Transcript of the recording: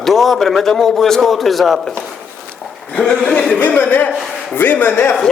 Добре, ми дамо обов'язково той запит. Ви розумієте, ви мене.